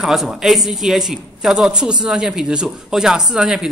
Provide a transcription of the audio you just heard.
考什么？ACTH 叫做促肾上腺皮质素，或叫肾上腺皮质。